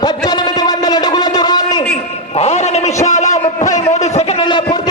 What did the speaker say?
1800 అడుగుల దూరాన్ని 6 నిమిషాల 33 సెకండ్లలో పూర్తి.